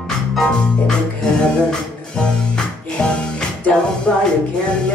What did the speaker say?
In a cavern, yeah, down by a canyon.